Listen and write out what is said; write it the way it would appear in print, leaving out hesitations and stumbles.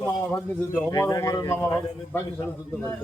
মামা ভাগ্নি যুদ্ধ, ওমর ওমরের মামা ভাগ্নির সাথে যুদ্ধ করে।